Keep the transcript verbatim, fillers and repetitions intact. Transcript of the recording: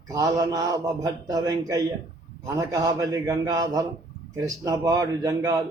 కాలనాథ Bhatta Venkaiah, Anakapalli Gangadharam, కృష్ణపాడు జంగాలు.